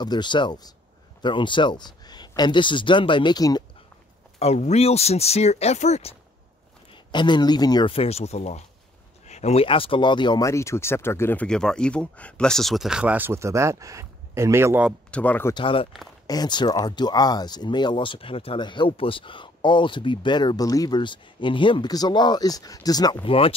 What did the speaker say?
of themselves, their own selves. And this is done by making a real sincere effort and then leaving your affairs with Allah. And we ask Allah the Almighty to accept our good and forgive our evil, bless us with ikhlas, with thabat, and may Allah Tabaraka wa Ta'ala answer our du'as, and may Allah subhanahu wa ta'ala help us all to be better believers in Him, because Allah does not want